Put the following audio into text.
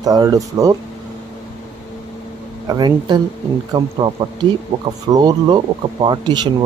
Third floor, rental income property. ఒక ఫ్లోర్లో ఒక పార్టీషన్.